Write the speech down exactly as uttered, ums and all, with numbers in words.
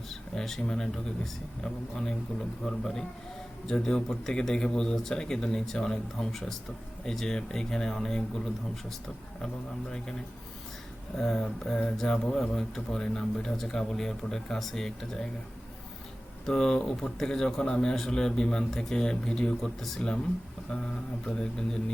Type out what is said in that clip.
সীমানায় ঢুকে গেছি এবং অনেকগুলো ঘর বাড়ি, যদিও উপর থেকে দেখে বোঝা যাচ্ছে না, কিন্তু নিচে অনেক ধ্বংসস্তূপ। এই যে এইখানে অনেকগুলো ধ্বংসস্তূপ এবং আমরা এখানে যাব এবং একটু পরে নামবো। এটা হচ্ছে কাবুল এয়ারপোর্টের কাছেই একটা জায়গা। তো উপর থেকে যখন আমি আসলে বিমান থেকে ভিডিও করতেছিলাম, আপনারা দেখবেন যে।